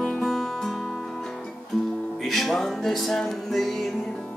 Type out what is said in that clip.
Pişman desen değilim.